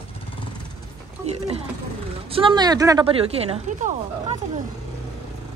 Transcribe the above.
सुनौँ न, यो डुना टपरी हो कि होइन? त्यही त हो, कहाँ छ?